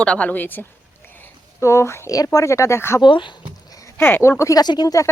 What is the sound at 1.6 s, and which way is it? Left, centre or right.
Speech, left.